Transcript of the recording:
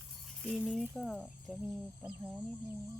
ปีนี้ก็จะมีปัญหานิดนึง